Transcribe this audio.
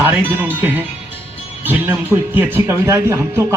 सारे दिन उनके हैं जिनने हमको इतनी अच्छी कविताएं दी। हम तो।